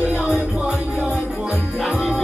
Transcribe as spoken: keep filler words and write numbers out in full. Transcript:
Boy, boy, boy, boy.